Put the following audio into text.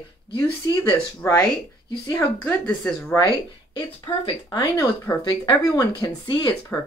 You see this, right? You see how good this is, right? It's perfect. I know it's perfect. Everyone can see it's perfect.